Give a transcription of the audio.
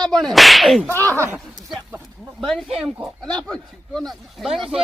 બને. બનશે એમ કહો. અલા પણ છીટો ના. બનશે.